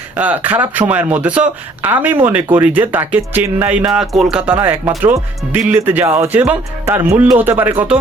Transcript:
খারাপ সময়ের মধ্যে। সো আমি মনে করি যে তাকে চেন্নাই না, কলকাতা না, একমাত্র দিল্লিতে যাওয়া উচিত। এবং তার মূল্য হতে পারে কত?